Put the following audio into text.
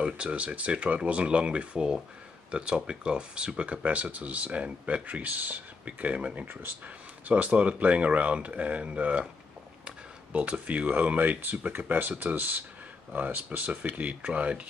Motors, etc. It wasn't long before the topic of supercapacitors and batteries became an interest. So I started playing around and built a few homemade supercapacitors. I specifically tried